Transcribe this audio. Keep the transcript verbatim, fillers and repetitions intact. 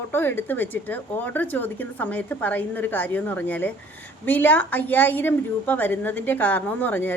Photo എടുത്ത് വെച്ചിട്ട് order ചോദിക്കുന്ന സമയത്ത് പറയുന്നൊരു കാര്യമെന്ന് പറഞ്ഞാൽ, വില അയ്യായിരം രൂപ വരുന്നതിന്റെ കാരണമെന്ന് പറഞ്ഞാൽ.